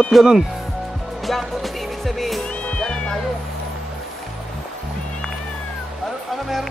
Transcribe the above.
Ba't ganun? Diyan ko ibig sabihin, diyan na tayo. Ano meron?